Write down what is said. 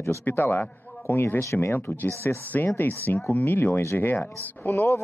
Hospitalar, com investimento de 65 milhões de reais. O novo